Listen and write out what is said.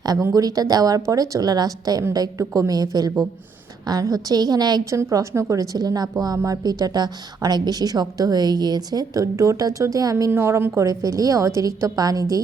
এবং গুঁড়িটা দেওয়ার পরে চুলার আঁচটা আমরা একটু কমিয়ে ফেলবো। আর হচ্ছে এখানে একজন প্রশ্ন করেছিলেন, আপু আমার পিঠাটা অনেক বেশি শক্ত হয়ে গিয়েছে। তো ডোটা যদি আমি নরম করে ফেলি, অতিরিক্ত পানি দিই।